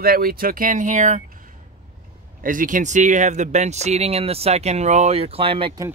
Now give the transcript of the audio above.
That we took in here. As you can see, you have the bench seating in the second row, your climate control.